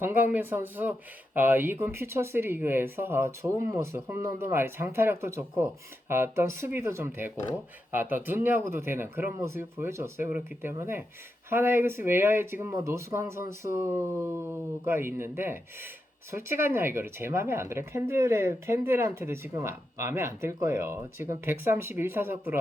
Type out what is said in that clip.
권강민 선수 2군 퓨처스 리그에서 좋은 모습, 홈런도 많이, 장타력도 좋고 어떤 수비도 좀 되고 또 눈야구도 되는 그런 모습이 보여줬어요. 그렇기 때문에 한화이글스 외야에 지금 뭐 노수광 선수가 있는데 솔직한 이야기로 제 마음에 안 들어요. 팬들한테도 지금 마음에 안 들 거예요. 지금 131타석 들어.